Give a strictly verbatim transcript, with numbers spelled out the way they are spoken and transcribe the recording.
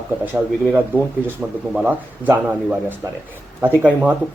अशा वेगवेगळ्या दोन फेजेसमध्ये तुम्हाला जाणं अनिवार्य असणार आहे. आता काही महत्त्व.